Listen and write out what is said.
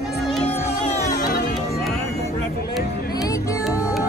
Congratulations. Thank you.